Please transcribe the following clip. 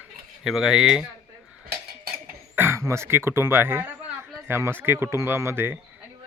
हे बघा, हे मस्के कुटुंब आहे. ह्या मस्के कुटुंबामध्ये.